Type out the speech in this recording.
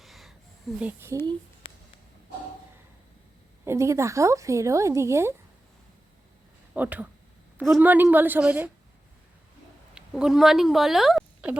দেখি, এদিকে তাকাও, ফেরো এদিকে, ওঠো। গুড মর্নিং বলো সবাই রে, গুড মর্নিং বলো।